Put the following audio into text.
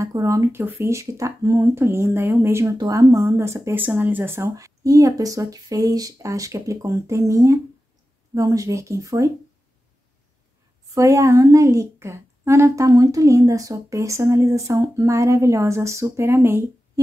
Kuromi que eu fiz, que tá muito linda. Eu mesma tô amando essa personalização. E a pessoa que fez, acho que aplicou um teminha. Vamos ver quem foi? Foi a Ana Lica. Ana, tá muito linda a sua personalização maravilhosa, super amei. E